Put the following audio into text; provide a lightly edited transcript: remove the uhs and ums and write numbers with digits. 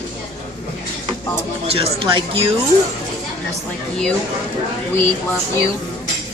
Just like you. Just like you. We love you.